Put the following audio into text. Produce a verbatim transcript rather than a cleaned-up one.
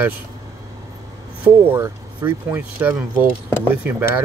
Has four three point seven volt lithium batteries.